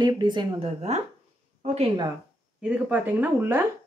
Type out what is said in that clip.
Leaf design வந்தது தான். ஓகேங்களா? இதுக்கு பார்த்தீங்கன்னா உள்ள